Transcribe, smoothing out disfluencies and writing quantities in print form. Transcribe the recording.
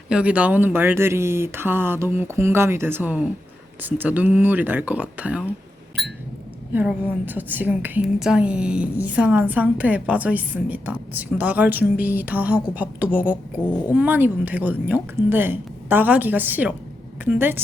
여기 나오는 말들이 다 너무 공감이 돼서 진짜 눈물이 날 것 같아요. 여러분, 저 지금 굉장히 이상한 상태에 빠져 있습니다. 지금 나갈 준비 다 하고 밥도 먹었고 옷만 입으면 되거든요. 근데 나가기가 싫어. 근데